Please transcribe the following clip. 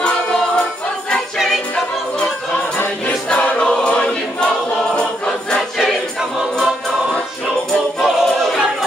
Малого, козаченька молодого, ні старого, ні малого, козаченька молодого, що в